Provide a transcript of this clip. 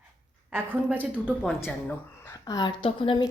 এখন বাজে 2:55, আর তখন আমি